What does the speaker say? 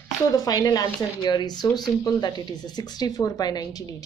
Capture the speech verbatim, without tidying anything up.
So the final answer here is so simple that it is a sixty-four by nineteen eighty.